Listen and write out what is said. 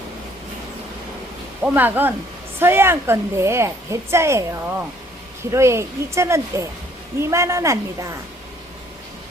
꼬막은 서해안 건데 대짜예요. 키로에 2,000원대 2만원 합니다.